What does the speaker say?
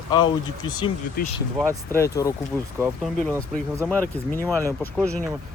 Audi Q7 2023 року випуску. Автомобіль у нас приїхав з Америки з мінімальними пошкодженнями.